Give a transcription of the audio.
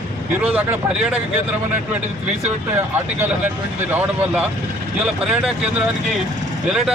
ఈరోజు అక్కడ పర్యాటక కేంద్రం అనేటువంటిది 370 ఆర్టికల్ అనేటువంటిది రావడం వల్ల ఇలా పర్యాటక కేంద్రానికి వెళ్ళటానికి.